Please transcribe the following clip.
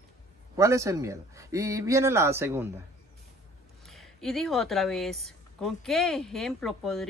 ¿Cuál es el miedo? Y viene la segunda. Y dijo otra vez: ¿con qué ejemplo podría